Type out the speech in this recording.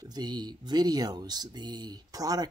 The videos, the product